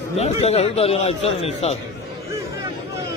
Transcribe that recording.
Znaš šta ga udari onaj crni sad?